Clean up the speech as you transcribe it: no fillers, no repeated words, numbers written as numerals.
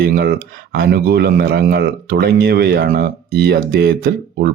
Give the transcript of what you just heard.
അനുകൂല നിറങ്ങൾ തുടങ്ങിയവയാണ് ഈ അധ്യായത്തിൽ.